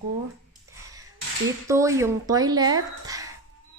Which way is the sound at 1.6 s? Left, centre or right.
Centre.